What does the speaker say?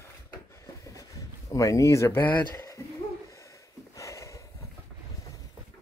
My knees are bad.